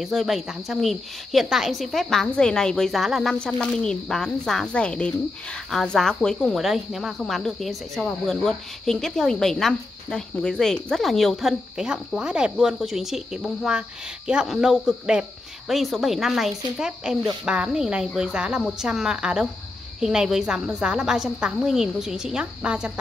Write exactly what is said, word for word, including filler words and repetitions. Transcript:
Rơi bảy tám trăm nghìn. Hiện tại em xin phép bán rể này với giá là năm trăm năm mươi nghìn, bán giá rẻ đến à, giá cuối cùng ở đây. Nếu mà không bán được thì em sẽ cho vào vườn luôn. Hình tiếp theo hình bảy năm. Đây, một cái rể rất là nhiều thân, cái họng quá đẹp luôn cô chú anh chị, cái bông hoa, cái họng nâu cực đẹp. Với hình số bảy năm này xin phép em được bán hình này với giá là một trăm, à đâu. Hình này với giá, giá là ba trăm tám mươi nghìn cô chú anh chị nhá. ba trăm.